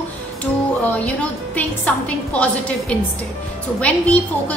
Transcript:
to think something positive instead. So when we focus